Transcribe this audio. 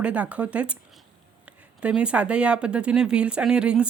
पुढे दाखवतेच. तर मी साध्या या पद्धतीने व्हील्स आणि रिंग्स.